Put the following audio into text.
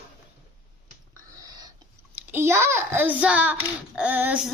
Я за.